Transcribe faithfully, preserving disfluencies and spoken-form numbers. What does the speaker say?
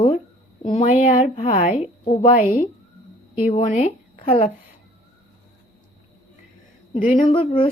উমাইয়ার ভাই উবাই ইবনে খালাফ। দুই নম্বর।